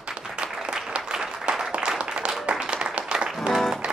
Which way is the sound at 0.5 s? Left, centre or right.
Centre.